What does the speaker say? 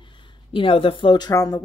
You know, the Floetrol and the